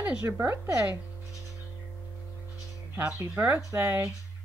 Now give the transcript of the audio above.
When is your birthday? Happy birthday.